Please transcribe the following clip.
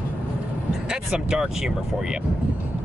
That's some dark humor for you.